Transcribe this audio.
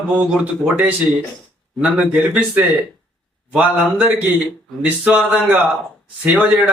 పువ్వు గుర్తు కోటేసి నన్ను గెలిపిస్తే వాళ్ళందరికీ నిస్వార్థంగా సేవ చేయడానికి.